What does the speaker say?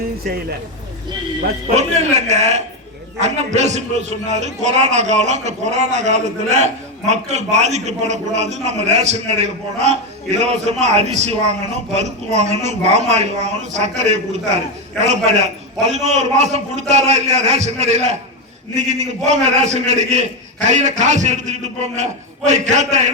செய்யல. ஒண்ணு இல்லைங்க, அண்ணன் பேசும்போது சொன்னாரு, கொரோனா காலம், அந்த கொரோனா காலத்துல மக்கள் பாதிக்கப்படக்கூடாது, நம்ம ரேஷன் கடையில போனா இலவசமா அரிசி வாங்கணும், பருப்பு வாங்கணும், பாமாயில் வாங்கணும், சர்க்கரையை கொடுத்தாரு எடப்பாடியார். 11 மாசம் கொடுத்தாரா இல்லையா ரேஷன் கடையில? இன்னைக்கு நீங்க போங்க ரேஷன் கடைக்கு, கையில காசு எடுத்துக்கிட்டு போங்க, போய் கேட்டா.